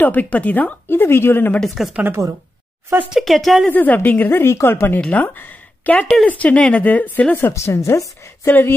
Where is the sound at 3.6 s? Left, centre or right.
Left.